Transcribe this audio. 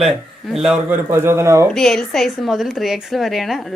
അല്ലേ? എല്ലാവർക്കും ഒരു പ്രചോദനമാവും. ഇത് എൽ സൈസ് മുതൽ 3XL വരെയാണ്.